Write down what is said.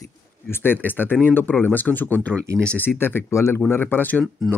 Si usted está teniendo problemas con su control y necesita efectuarle alguna reparación, no